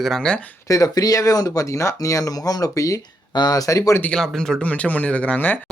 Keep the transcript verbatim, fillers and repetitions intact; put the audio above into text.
இருக்கிறாங்க. ஸோ இதை ஃப்ரீயாகவே வந்து பார்த்தீங்கன்னா நீங்கள் அந்த முகாமில் போய் சரிப்படுத்திக்கலாம் அப்படின்னு சொல்லிட்டு மென்ஷன் பண்ணியிருக்கிறாங்க.